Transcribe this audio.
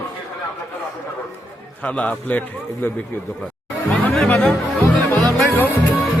থালা প্লেট এগুলো বিক্রির দোকান।